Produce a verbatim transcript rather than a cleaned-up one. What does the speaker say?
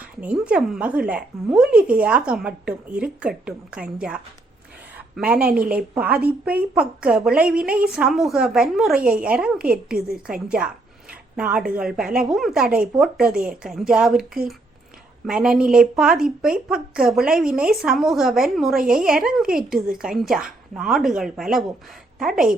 நெஞ்சம் மகிழ மூலிகையாக மட்டும் இருக்கட்டும் கஞ்சா. மனநிலை பாதிப்பை, பக்க விளைவினை, சமூக வன்முறையை அரங்கேற்றுது கஞ்சா. நாடுகள் பலவும் தடை போட்டதே கஞ்சாவிற்கு. மனநிலை பாதிப்பை, பக்க விளைவினை, சமூக வன்முறையை அரங்கேற்றுது கஞ்சா. நாடுகள் பலவும் தடை.